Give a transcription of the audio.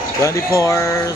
24.